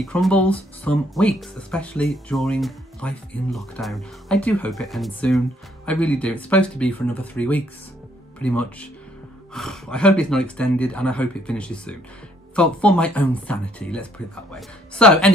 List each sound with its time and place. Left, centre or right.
0.0 s speech: centre